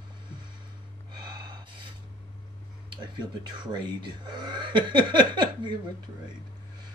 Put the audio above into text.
I feel betrayed. I feel betrayed.